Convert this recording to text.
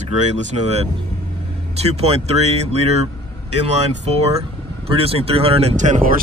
Great. Listen to that 2.3 liter inline 4 producing 310 horsepower.